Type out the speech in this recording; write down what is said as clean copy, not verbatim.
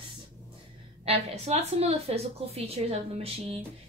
Okay, so that's some of the physical features of the machine.